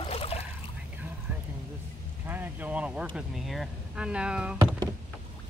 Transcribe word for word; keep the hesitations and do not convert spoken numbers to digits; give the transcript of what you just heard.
Oh my god. Fucking this kayak don't want to work with me here. I know.